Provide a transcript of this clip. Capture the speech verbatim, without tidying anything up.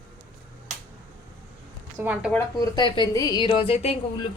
So వంట కూడా పూర్తి అయిపోయింది. ఈ రోజైతే ఇంక ఉల్లిపాయ.